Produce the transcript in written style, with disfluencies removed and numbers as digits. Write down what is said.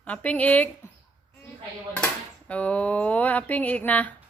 เอาปิ้งอีก โอ้ยเอาปิ้งอีกนะ